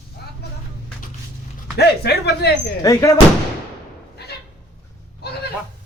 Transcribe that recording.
ಏಯ್, ಸೈಡ್ ಬರ್ಲಿ. ಏ, ಈ ಕಡೆ ಬಾ.